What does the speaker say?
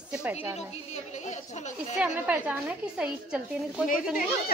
इससे पहचान है, इससे हमें पहचान है कि सही चलती है, नहीं कोई कोई।